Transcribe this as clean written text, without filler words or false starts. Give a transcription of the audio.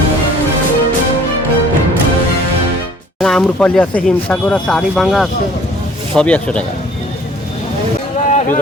আম্রপালি আছে, হিমসাগর আছে, আড়িভাঙ্গা আছে। সবই 100 টাকা।